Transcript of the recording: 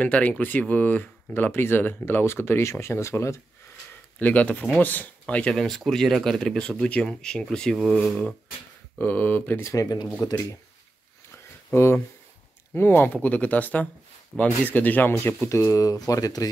Alimentare inclusiv de la priză, de la uscătorie și mașină de spălat, legată frumos. Aici avem scurgerea care trebuie să o ducem și inclusiv predispunem pentru bucătărie. Nu am făcut decât asta. V-am zis că deja am început foarte târziu.